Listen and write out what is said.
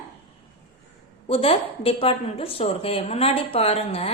உதர் departmental store ஹே. முன்னாடி பாருங்க.